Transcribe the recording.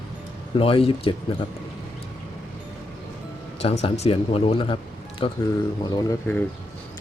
127นะครับ ช้างสามเศียรหัวโล้นนะครับ ก็คือหัวโล้นก็คือ